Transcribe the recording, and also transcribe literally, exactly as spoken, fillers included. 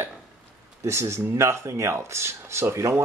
This is nothing else. So if you don't want